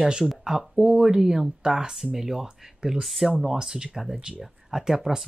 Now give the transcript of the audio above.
Ajuda a orientar-se melhor pelo céu nosso de cada dia. Até a próxima.